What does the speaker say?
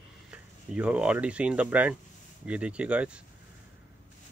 You have already seen the brand. ये देखिए guys.